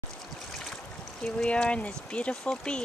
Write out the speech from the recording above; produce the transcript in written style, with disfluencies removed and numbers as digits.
Here we are on this beautiful beach.